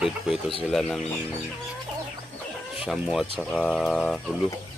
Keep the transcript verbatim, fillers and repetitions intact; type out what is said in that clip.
Po ito sila ng Shamo at saka Hulo.